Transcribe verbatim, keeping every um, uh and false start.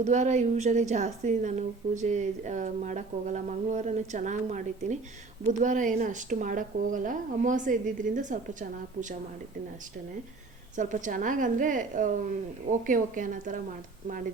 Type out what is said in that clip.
ಬುಧವಾರ ಯೂಶ್ವಲಿ ಜಾಸ್ತಿ ನಾನು ಪೂಜೆ ಮಾಡೋಕ್ಕೋಗಲ್ಲ, ಮಂಗಳವಾರನೇ ಚೆನ್ನಾಗಿ ಮಾಡಿರ್ತೀನಿ. ಬುಧವಾರ ಏನೋ ಅಷ್ಟು ಮಾಡೋಕ್ಕೋಗಲ್ಲ. ಅಮಾವಾಸ್ಯೆ ಇದ್ದಿದ್ದರಿಂದ ಸ್ವಲ್ಪ ಚೆನ್ನಾಗಿ ಪೂಜೆ ಮಾಡಿದ್ದೀನಿ ಅಷ್ಟೇ. ಸ್ವಲ್ಪ ಚೆನ್ನಾಗಿ ಅಂದರೆ ಓಕೆ ಓಕೆ ಅನ್ನೋ ಥರ ಮಾಡಿ ಮಾಡಿದ್ದೀನಿ.